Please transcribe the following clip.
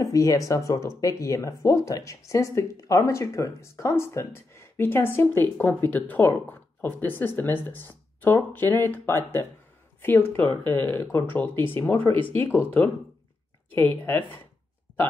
If we have some sort of back EMF voltage, since the armature current is constant, we can simply compute the torque of the system as this. Torque generated by the field controlled DC motor is equal to KF.